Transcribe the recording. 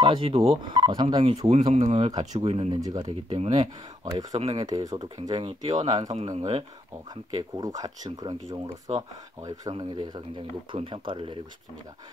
까지도 상당히 좋은 성능을 갖추고 있는 렌즈가 되기 때문에 F 성능에 대해서도 굉장히 뛰어난 성능을 함께 고루 갖춘 그런 기종으로서 F 성능에 대해서 굉장히 높은 평가를 내리고 싶습니다.